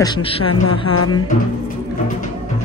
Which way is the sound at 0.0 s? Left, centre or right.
Centre.